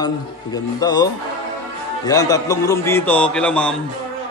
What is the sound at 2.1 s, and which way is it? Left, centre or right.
A man's voice, centre.